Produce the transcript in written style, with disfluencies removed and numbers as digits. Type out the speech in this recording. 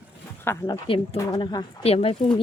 ค่ะ เราเตรียมตัวนะคะ เตรียมไว้พรุ่งนี้